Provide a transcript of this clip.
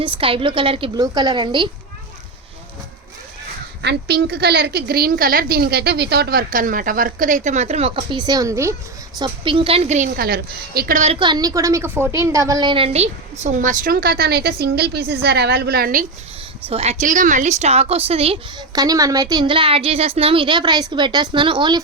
Sky blue కలర్కి blue colour అండి. And pink కలర్కి గ్రీన్ కలర్. దీనికైతే వితౌట్ వర్క్ అనమాట. వర్క్ అయితే మాత్రం ఒక పీసే ఉంది. So pink and green colour. ఇక్కడ వరకు అన్నీ కూడా మీకు 1499 అండి. సో మష్రూమ్ కథాన్ అయితే single pieces are available అండి. సో యాక్చువల్గా మళ్ళీ స్టాక్ వస్తుంది, కానీ మనమైతే ఇందులో యాడ్ చేసేస్తున్నాము. ఇదే ప్రైస్కి పెట్టేస్తున్నాను ఓన్లీ.